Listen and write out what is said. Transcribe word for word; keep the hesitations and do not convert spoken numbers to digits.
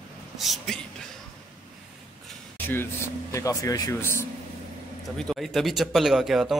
Speed. Shoes, take off your shoes. तभी तो भाई तभी चप्पल लगा के आता हूँ।